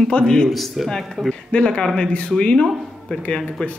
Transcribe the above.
Un po' di Würstel. Ecco, della carne di suino, perché anche questa